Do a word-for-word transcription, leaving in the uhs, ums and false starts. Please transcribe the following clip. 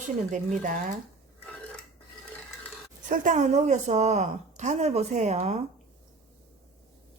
주시면 됩니다. 설탕을 녹여서 간을 보세요.